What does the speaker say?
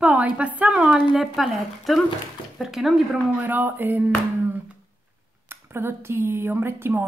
Poi passiamo alle palette, perché non vi promuoverò prodotti ombretti.